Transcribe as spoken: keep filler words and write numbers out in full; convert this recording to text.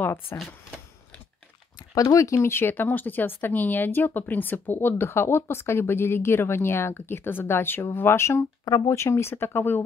По двойке мечей это может идти отстранение от дел по принципу отдыха, отпуска, либо делегирования каких-то задач в вашем рабочем, если таковые у